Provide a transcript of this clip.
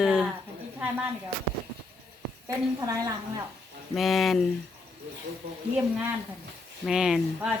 คันที่ค่ายมานี่ก็เป็นทนายหลังแล้ว แมน เยี่ยมงานเพิ่น แมน ว่า